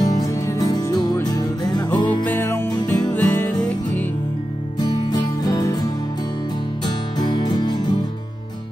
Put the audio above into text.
In Georgia, then I hope I don't do that again.